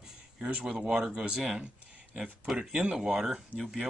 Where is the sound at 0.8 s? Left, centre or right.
Centre.